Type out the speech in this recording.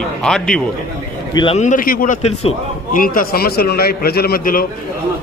ఆర్డీఓలు వీళ్ళందరికీ కూడా తెలుసు ఇంత సమస్యలు ఉన్నాయి ప్రజల మధ్యలో.